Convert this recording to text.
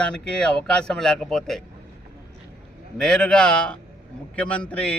దానికి అవకాశం లేకపోతే నేరుగా ముఖ్యమంత్రి.